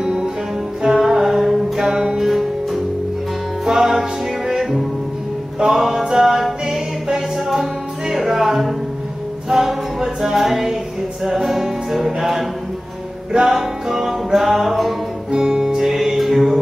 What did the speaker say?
ข้างๆกัน ฝากชีวิต ต่อจากนี้ไปจนนิรันดร์ ทั้งหัวใจคือเธอเท่านั้น รักของเรา จะอยู่